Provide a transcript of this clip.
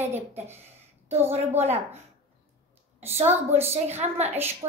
Debdi. To'g'ri, bolam. Sog' bo'lsang, hamma ish.